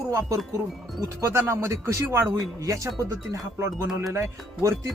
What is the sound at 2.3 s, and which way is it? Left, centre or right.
Speech, right.